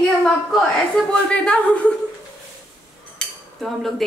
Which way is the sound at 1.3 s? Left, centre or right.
Left.